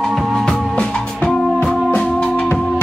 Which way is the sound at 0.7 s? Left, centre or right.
Centre.